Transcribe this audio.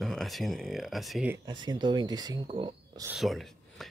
¿No? Así a 125 soles.